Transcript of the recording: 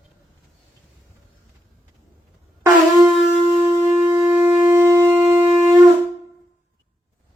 (no speech)